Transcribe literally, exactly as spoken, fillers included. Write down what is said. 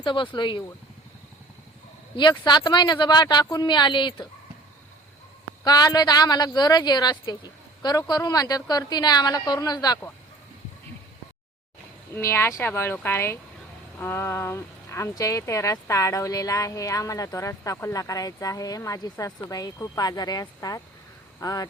इथं बसलो येऊन. एक सात महिन्याचं बाळ टाकून मी आले इथं. का आलोय तर आम्हाला गरज आहे रस्त्याची. करू करू म्हणतात, करती नाही, आम्हाला करूनच दाखवा. मी आशा बाळू काळे. अं, आमच्या इथे रस्ता अडवलेला आहे. आम्हाला तो रस्ता खुल्ला करायचा आहे. माझी सासूबाई खूप आजारी असतात. अं,